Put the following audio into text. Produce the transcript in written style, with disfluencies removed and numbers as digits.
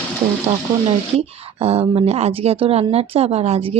তো তখন আর কি মানে আজকে এত রান্নার চাপ আর আজকে।